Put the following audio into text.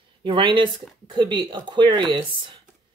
Uranus could be Aquarius.